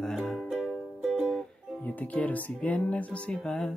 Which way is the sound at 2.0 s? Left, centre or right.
Left.